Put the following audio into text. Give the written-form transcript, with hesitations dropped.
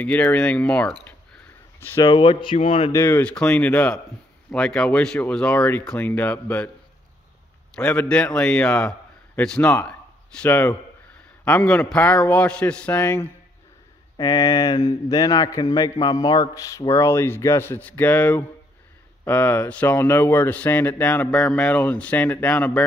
Get everything marked. So what you want to do is clean it up. Like I wish it was already cleaned up, but evidently it's not. So I'm going to power wash this thing, and then I can make my marks where all these gussets go. So I'll know where to sand it down to bare metal and sand it down to bare